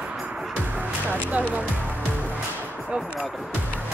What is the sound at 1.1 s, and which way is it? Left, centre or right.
Speech, right.